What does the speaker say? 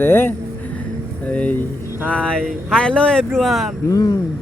Ei. Hi. Hello everyone.